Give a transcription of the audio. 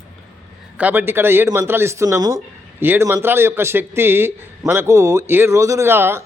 కాబట్టి ఇక్కడ 7 మంత్రాలు ఇస్తున్నాము. 7 మంత్రాల యొక్క శక్తి మనకు 7 రోజులుగా.